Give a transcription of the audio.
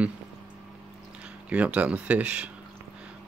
Give you an update on the fish.